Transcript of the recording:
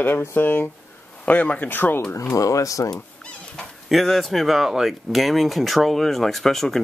Everything. Oh yeah, my controller. Last thing. You guys asked me about like gaming controllers and like special